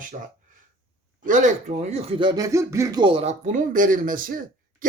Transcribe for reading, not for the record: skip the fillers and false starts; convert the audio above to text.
Elektronun yükü de nedir? Bilgi olarak bunun verilmesi.